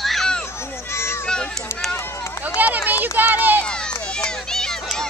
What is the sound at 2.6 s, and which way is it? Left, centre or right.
Speech, right.